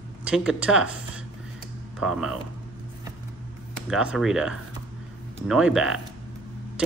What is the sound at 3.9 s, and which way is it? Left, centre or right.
A man's voice, centre.